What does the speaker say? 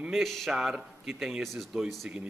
Mechar, que tem esses dois significados.